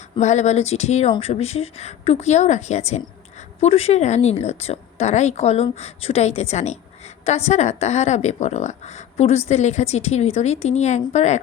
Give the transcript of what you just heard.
ভালো ভালো চিঠির অংশবিশেষ টুকিয়াও রাখিয়াছেন। পুরুষেরা নির্লজ্জ, তারাই কলম ছুটাইতে জানে, তাছাড়া তাহারা বেপরোয়া। পুরুষদের লেখা চিঠির ভিতরেই তিনি একবার।